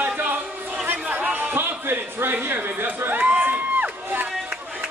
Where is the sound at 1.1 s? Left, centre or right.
Right.